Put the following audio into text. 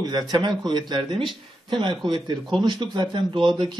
Güzel. Temel kuvvetler demiş. Temel kuvvetleri konuştuk. Zaten doğadaki